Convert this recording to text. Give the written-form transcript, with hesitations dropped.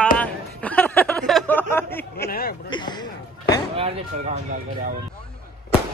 यार।